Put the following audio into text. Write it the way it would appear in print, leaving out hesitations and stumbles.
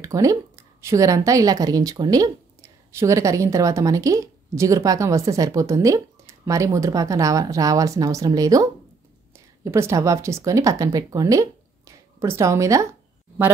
పెట్టుకొని షుగర్ అంతా ఇలా కరిగించుకోండి. షుగర్ కరిగిన తర్వాత మనకి జిగురు పాకం వస్తే సరిపోతుంది, మరీ ముదురు పాకం రావాల్సిన అవసరం లేదు. ఇప్పుడు స్టవ్ ఆఫ్ చేసుకొని పక్కన పెట్టుకోండి. ఇప్పుడు స్టవ్ మీద మరో